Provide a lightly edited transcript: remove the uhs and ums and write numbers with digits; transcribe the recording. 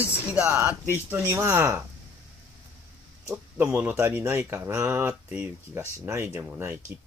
好きだーって人には、ちょっと物足りないかなーっていう気がしないでもない。きっ